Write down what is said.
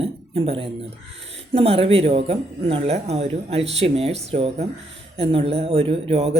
ഞാൻ പറയുന്നത്. ഇന്ന് മറവി രോഗം എന്നുള്ള ആ ഒരു അൾഷിമേഴ്സ് രോഗം എന്നുള്ള ഒരു രോഗ.